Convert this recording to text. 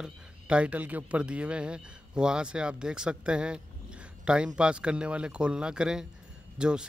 Title के ऊपर दिए हुए हैं, वहाँ से आप देख सकते हैं। टाइम पास करने वाले कॉल ना करें। जो।